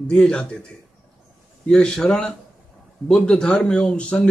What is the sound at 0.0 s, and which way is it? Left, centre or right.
A man's voice, centre.